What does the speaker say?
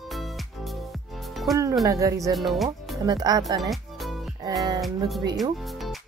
ኩሉ ነገር እዩ ዘለዎ፣ ተመጣጠነ ምግቢ እዩ።